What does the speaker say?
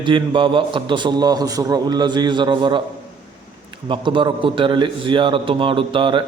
ದೀನ್ ಬಾಬಾ ಖದ್ದಸಲ್ಲಾಹು ಸುರ್ರಹುಲ್ ಅಜೀಜ್ ರವರ ಮಕ್ಬರಕ್ಕೂ ತೆರಳಿ ಜಿಯಾರತು ಮಾಡುತ್ತಾರೆ.